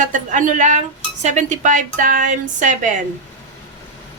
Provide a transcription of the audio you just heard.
Ano lang, 75 times 7.